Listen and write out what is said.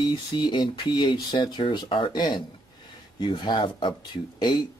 EC and PH centers are in. You have up to 8.